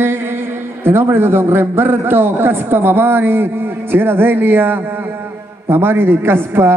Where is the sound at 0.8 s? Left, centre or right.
Right.